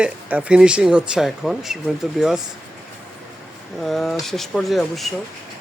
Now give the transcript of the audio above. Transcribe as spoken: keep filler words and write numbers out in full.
Finishing হচ্ছে এখন সম্মানিত ভিউয়ার্স, শেষ পর্যায়ে অবশ্য।